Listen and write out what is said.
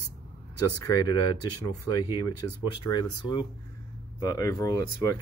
Just created an additional flow here which has washed away the soil, but overall it's worked